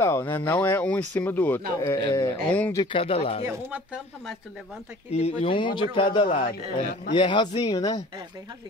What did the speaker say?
Né? Não é um em cima do outro, Não. É um de cada lado. Aqui é uma tampa, mas tu levanta aqui depois E um de cada lado. É. E é rasinho, né? É, bem rasinho.